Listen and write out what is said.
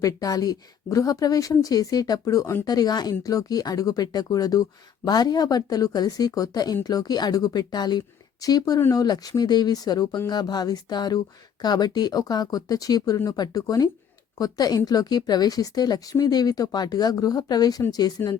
పెట్టాలి. గృహప్రవేశం చేసేటప్పుడు ఒంటరిగా ఇంట్లోకి అడుగు పెట్టకూడదు. భార్యాభర్తలు కలిసి కొత్త ఇంట్లోకి అడుగు పెట్టాలి. చీపురును లక్ష్మీదేవి స్వరూపంగా భావిస్తారు. కాబట్టి ఒక కొత్త చీపురును పట్టుకొని కొత్త ఇంట్లోకి ప్రవేశిస్తే లక్ష్మీదేవితో పాటుగా గృహప్రవేశం చేసినంత.